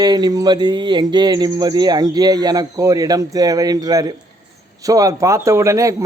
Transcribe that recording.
நிம்மதி எங்கே நிம்மதி அங்கே எனக்கோர் இடம் தேவைன்றார். ஸோ அதை பார்த்த உடனே.